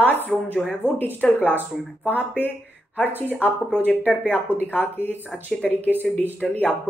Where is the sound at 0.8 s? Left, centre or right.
Right.